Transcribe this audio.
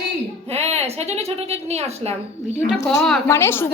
হ্যাঁ, সেজন্য ছোট কেক নিয়ে আসলাম। ভিডিওটা কর। মানে।